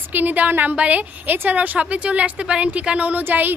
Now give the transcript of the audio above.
স্ক্রিনে দেওয়া নাম্বারে। এছাড়াও শপে চলে আসতে পারেন ঠিকানা অনুযায়ী।